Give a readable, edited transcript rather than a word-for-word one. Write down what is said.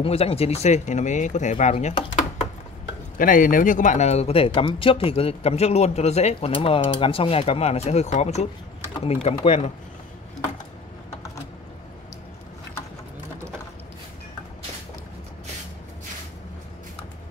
Cái rãnh ở trên IC thì nó mới có thể vào được nhé. Cái này nếu như các bạn có thể cắm trước thì cứ cắm trước luôn cho nó dễ, còn nếu mà gắn xong ngay cắm vào nó sẽ hơi khó một chút. Mình cắm quen rồi.